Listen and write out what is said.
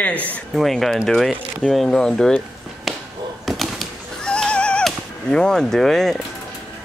You ain't gonna do it. You ain't gonna do it. You wanna do it?